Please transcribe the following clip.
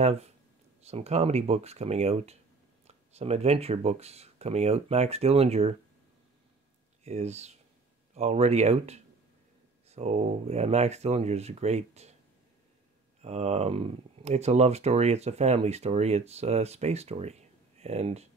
Have some comedy books coming out, some adventure books coming out. Max Dillinger is already out. So yeah, Max Dillinger is a great, it's a love story, it's a family story, it's a space story. And